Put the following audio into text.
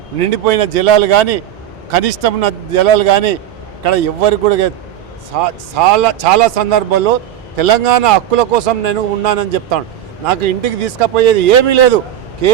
నిండిపోయిన జలాలు కానీ, కనిష్టం జలాలు కానీ ఇక్కడ ఎవ్వరికి కూడా చాలా చాలా సందర్భాల్లో తెలంగాణ హక్కుల కోసం నేను ఉన్నానని చెప్తాను. నాకు ఇంటికి తీసుకుపోయేది ఏమీ లేదు.